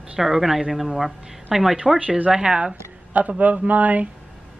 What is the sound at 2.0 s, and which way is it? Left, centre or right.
Speech, right.